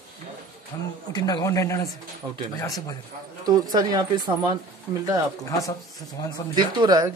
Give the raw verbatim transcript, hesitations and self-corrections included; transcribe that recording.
हम उटिंडा गाँव नैना से बाजार से बोल रहे हैं। तो सर यहाँ पे सामान मिल रहा है आपको? हाँ, सब सामान सब दिख तो रहा है।